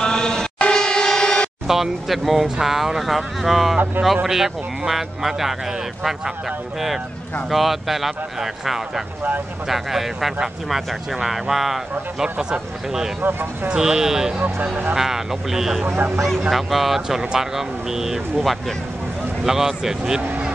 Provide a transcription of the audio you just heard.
ตอน7 โมงเช้านะครับก็พอดีผมมาจากไอ้แฟนคลับจากกรุงเทพก็ได้รับข่าวจากไอ้แฟนคลับที่มาจากเชียงรายว่ารถประสบอุบัติเหตุที่ ลพบุรี ครับก็ชนรถบัสก็มีผู้บาดเจ็บ แล้วก็เสียชีวิต